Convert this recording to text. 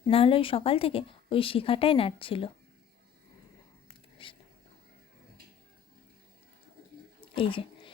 নাহলে ওই সকাল থেকে ওই শিখাটাই নাড়ছিল। এই যে।